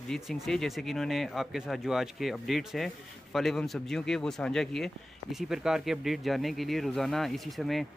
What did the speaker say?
जीत सिंह से, जैसे कि इन्होंने आपके साथ जो आज के अपडेट्स हैं फल एवं सब्जियों के वो साझा किए। इसी प्रकार के अपडेट जानने के लिए रोज़ाना इसी समय।